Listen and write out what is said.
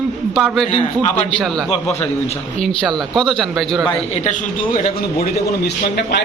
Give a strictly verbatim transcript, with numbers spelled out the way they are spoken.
পারবে, ডিম ফুটবে হ্যাঁ, আবার ডিম ইনশাল্লাহ। ব- বসা দিব ইনশাল্লাহ। ইনশাল্লাহ। কত চান ভাই জোড়াটা? ভাই, এটা শুধু, এটা কিন্তু বডিতে কোনো মিসমার্ক না, পায়ে।